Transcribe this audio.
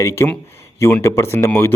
യിരിക്കും. Unit president Moidu.